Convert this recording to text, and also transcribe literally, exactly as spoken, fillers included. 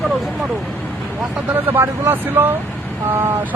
রাস্তার ধারে যে বাড়িগুলো ছিল।